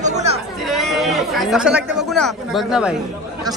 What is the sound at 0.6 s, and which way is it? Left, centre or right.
Speech, centre.